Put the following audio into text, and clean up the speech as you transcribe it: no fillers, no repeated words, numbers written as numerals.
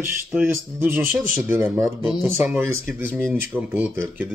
To jest dużo szerszy dylemat, bo to samo jest, kiedy zmienić komputer, kiedy